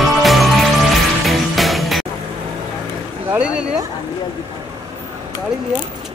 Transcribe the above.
गाड़ी ले लिया, गाड़ी लिया।